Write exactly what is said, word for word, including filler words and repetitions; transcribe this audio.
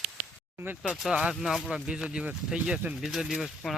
મિત્રો, તો આજનો આપણો બીજો દિવસ થઈ ગયો છે ને બીજો દિવસ પણ.